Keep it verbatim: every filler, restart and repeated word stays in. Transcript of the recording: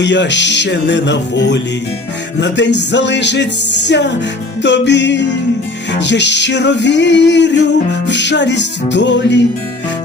Я ще не на волі, на день залишиться тобі. Я щиро вірю в жалість долі.